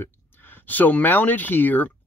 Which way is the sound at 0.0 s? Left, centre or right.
Left.